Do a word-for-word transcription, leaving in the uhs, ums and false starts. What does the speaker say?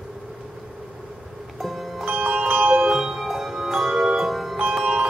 (no speech)